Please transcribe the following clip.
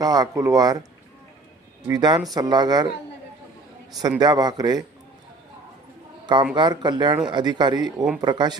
अकुलवार, विधान सल्लागार संध्या भाकरे, कामगार कल्याण अधिकारी ओमप्रकाश.